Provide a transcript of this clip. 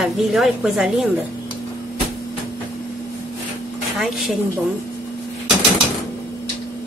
Maravilha, olha que coisa linda. Ai, que cheirinho bom.